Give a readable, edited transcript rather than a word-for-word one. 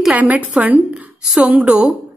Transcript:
Climate Fund Songdo.